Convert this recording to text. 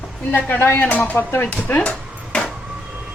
இந்த கடாயை நம்ம பற்ற வச்சுட்டு.